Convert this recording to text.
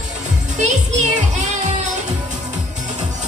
Face here and.